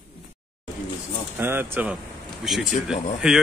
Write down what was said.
Ha tamam. Bu şekilde.